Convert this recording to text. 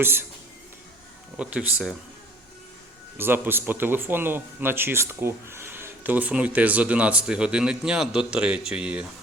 Ось от і все. Запис по телефону на чистку. Телефонуйте з 11 години дня до 3.